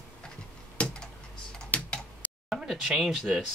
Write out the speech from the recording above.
I'm going to change this.